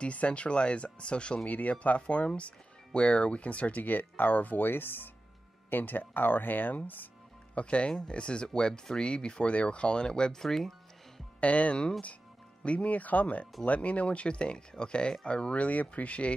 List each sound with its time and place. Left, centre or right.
0.0 s speech: left
1.5 s speech: left
7.5 s speech: left; by 10.7 s centre
11.4 s speech: left